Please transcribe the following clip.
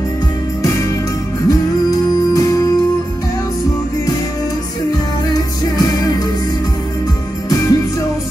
Who else will give us another chance?